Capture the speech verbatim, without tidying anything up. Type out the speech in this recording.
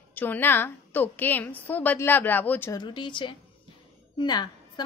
જો ના, તો કેમ? શું બદલાવ લાવવો જરૂરી છે? ના.